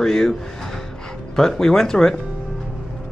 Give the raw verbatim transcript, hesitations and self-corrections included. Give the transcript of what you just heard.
You, but we went through it.